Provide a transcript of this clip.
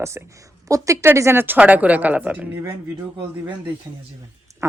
আছে। প্রত্যেকটা ডিজাইনের 6টা করে কালার পাবেন। নেবেন, ভিডিও কল দিবেন, দেখে নিয়ে যাবেন।